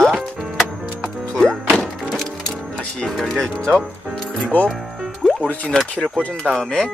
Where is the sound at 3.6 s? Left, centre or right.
Left.